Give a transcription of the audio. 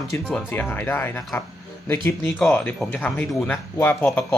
ชิ้นส่วนเสียหายได้นะครับ ในคลิปนี้ก็เดี๋ยวผมจะทำให้ดูนะว่าพอประกอบ